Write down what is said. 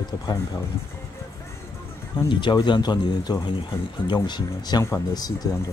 都拍很漂亮。那李佳薇这张专辑就很用心啊。相反的是这张专。